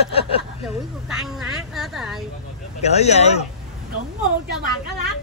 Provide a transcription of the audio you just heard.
Chuỗi của tan nát hết rồi. Chửi gì? Cũng mua cho bà cái lát.